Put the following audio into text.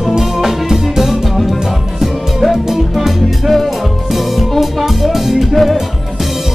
Ou pa obligé.